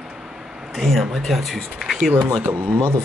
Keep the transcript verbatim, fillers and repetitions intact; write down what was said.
Damn, my tattoo's peeling like a mother.